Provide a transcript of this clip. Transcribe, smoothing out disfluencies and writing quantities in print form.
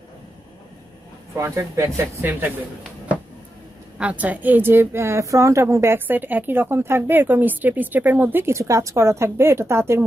Front side back side same থাকবে। আচ্ছা, এই যে ফ্রন্ট এবং ব্যাক সাইড একই রকম থাকবে, এরকম স্টেপ স্টেপের মধ্যে কিছু কাজ করা থাকবে। এটা তাঁতের।